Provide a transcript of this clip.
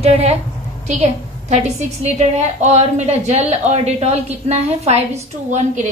Litre है, ठीक है, 36 लीटर है। और मेरा जल और डेटॉल कितना है, 5:1 के।